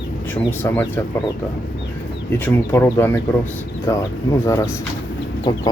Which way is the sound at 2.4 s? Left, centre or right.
Centre.